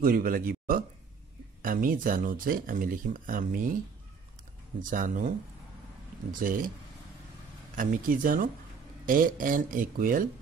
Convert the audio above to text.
কৰিব লাগিব? আমি জানো যে, আমি লিখিম, আমি জানো যে, আমি কি জানো? A N equal.